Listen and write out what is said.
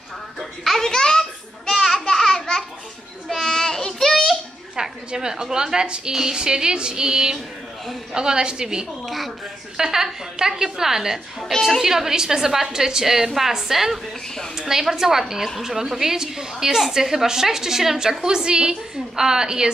A we got the TV. Tak, będziemy oglądać i siedzieć i oglądać TV. Tak. Takie plany. Przed chwilą byliśmy zobaczyć basen. No i bardzo ładnie jest, muszę wam powiedzieć. Jest chyba 6 czy 7 jacuzzi, a i jest.